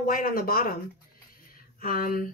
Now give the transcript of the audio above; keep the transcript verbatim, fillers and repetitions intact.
White on the bottom. Um,